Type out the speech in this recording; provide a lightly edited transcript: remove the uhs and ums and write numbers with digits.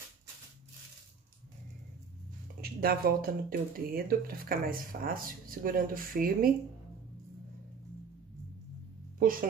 Dá a volta no teu dedo pra ficar mais fácil, segurando firme. Puxo.